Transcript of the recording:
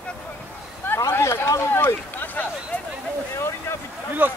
კარგია, კარგი გოი.